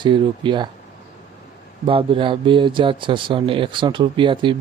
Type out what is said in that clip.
રૂપિયા. બાબરા 2661 રૂપિયાથી.